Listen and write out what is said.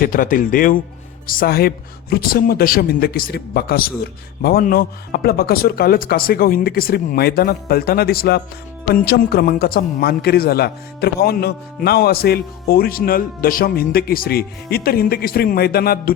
क्षेत्रातील देव साहेब रुत्सम दशम हिंदकेसरी बकासूर. भावांनो, आपला बकासूर कालच कासेगाव हिंदकेसरी मैदानात पलताना दिसला, पंचम क्रमांकाचा मानकरी झाला. तर भावांनो, नाव असेल ओरिजिनल दशम हिंदकेसरी. इतर हिंदकेसरी मैदानात.